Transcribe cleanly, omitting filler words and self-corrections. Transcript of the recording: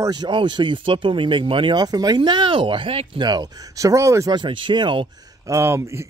Oh, so you flip them and you make money off them? I'm like, no, heck no. So for all those watching my channel,